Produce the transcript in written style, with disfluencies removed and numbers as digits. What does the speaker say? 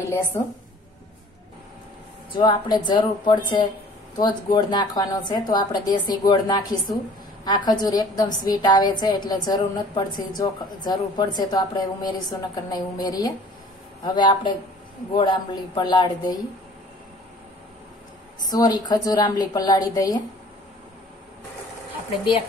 લેશું. જો આપણે જરૂર પડશે તો જ ગોળ નાખવાનો છે, તો આપણે દેશી ગોળ નાખીશું. આ ખજૂર એકદમ સ્વીટ આવે છે એટલે જરૂર નથી પડશે. જો જરૂર પડશે તો આપણે ઉમેરીશું, નકર નહીં ઉમેરીએ. હવે આપણે ગોળ આંબલી પલાળી દઈએ, સોરી ખજૂર આંબલી પલાળી દઈએ. આપણે બે.